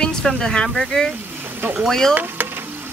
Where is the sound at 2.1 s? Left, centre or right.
Right.